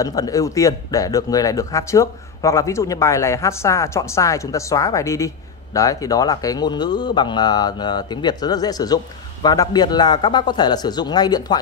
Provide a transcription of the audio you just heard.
Ấn phần ưu tiên để được người này được hát trước. Hoặc là ví dụ như bài này hát xa, chọn sai, chúng ta xóa bài đi đi. Đấy, thì đó là cái ngôn ngữ bằng tiếng Việt rất, rất dễ sử dụng. Và đặc biệt là các bác có thể là sử dụng ngay điện thoại.